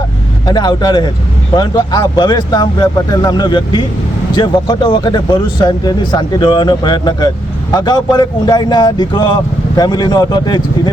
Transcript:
અને આવતા રહે છે. પરંતુ આ ભવેશ નામ પટેલ નામનો વ્યક્તિ જે વખતો વખતે ભરૂચ શાંતિની શાંતિ દોરવાનો પ્રયત્ન કરે છે. અગાઉ પર એક ઊંડાઈના દીકરો ફેમિલીનો હતો, તે એને.